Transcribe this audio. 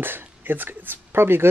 It's probably good.